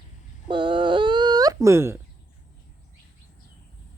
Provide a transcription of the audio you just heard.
เบิดมื้อ